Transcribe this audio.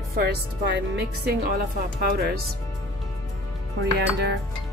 First by mixing all of our powders, coriander,